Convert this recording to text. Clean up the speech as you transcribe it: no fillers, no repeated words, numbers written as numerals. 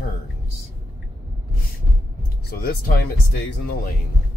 Turns. So this time it stays in the lane.